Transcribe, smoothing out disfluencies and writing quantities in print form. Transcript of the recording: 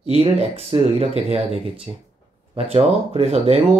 1x 이렇게 돼야 되겠지. 맞죠? 그래서 네모.